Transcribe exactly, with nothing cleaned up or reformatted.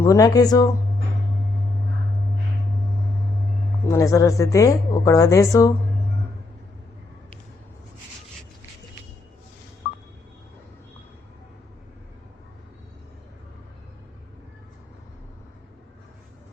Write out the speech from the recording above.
નાખીશું અને સરસ રીતે ઉકળવા દઈશું.